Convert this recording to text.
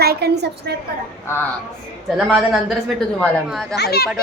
Like आणि subscribe करा. हा, चला, मग आता नंतरच भेटतो तुम्हाला मी. आता हरिपाठ.